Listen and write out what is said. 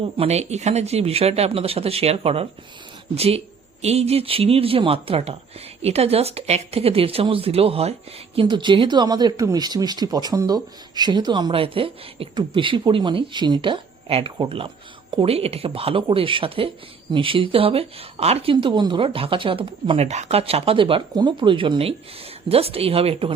মানে এখানে যে বিষয়টা আপনাদের সাথে শেয়ার করার, যে এই যে চিনির যে মাত্রাটা, এটা জাস্ট 1 থেকে 1.5 চামচ দিলেও হয়, কিন্তু যেহেতু আমাদের একটু মিষ্টি মিষ্টি পছন্দ, সেহেতু আমরা এতে একটু বেশি পরিমাণে চিনিটা অ্যাড করলাম। করে এটাকে ভালো করে এর সাথে মিশিয়ে দিতে হবে। আর কিন্তু বন্ধুরা ঢাকা চাপা দেবার কোনো প্রয়োজন নেই, জাস্ট এইভাবে একটুখানি।